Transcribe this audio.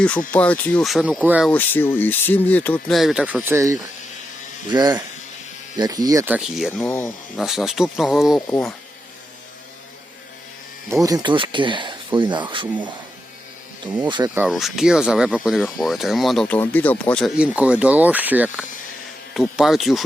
Більшу партію ще нуклеусів і сім'ї трутневі, так що це їх вже як є, так є. Ну, нас наступного року будемо трошки по-інакшому. Тому що я кажу, шкіра за випадку не виходить. Ремонт автомобіля обходиться інколи дорожче, як ту партію, що